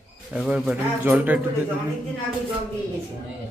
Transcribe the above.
একবার ব্যাটারির জলটা একটু দেখে অনেকদিন আগে জল দিয়ে গেছে।